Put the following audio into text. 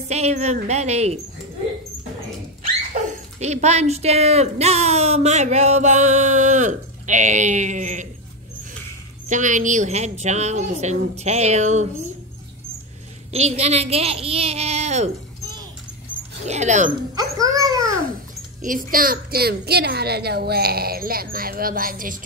Save him, Betty. He punched him. No, my robot. Darn you, hedgehogs and tail. He's gonna get you. Get him. I got him. You stopped him. Get out of the way. Let my robot destroy.